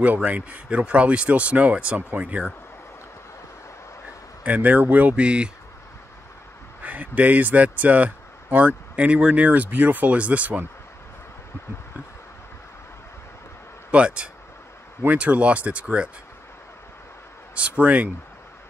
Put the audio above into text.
Will rain. It'll probably still snow at some point here. And there will be days that aren't anywhere near as beautiful as this one. But winter lost its grip. Spring